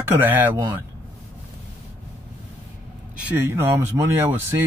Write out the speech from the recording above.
I could have had one. Shit, you know how much money I would save.